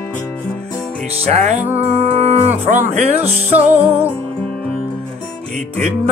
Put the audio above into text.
He sang from his soul. He did